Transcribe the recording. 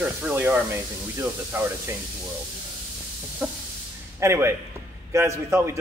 Shirts really are amazing. We do have the power to change the world. Anyway, guys, we thought we'd do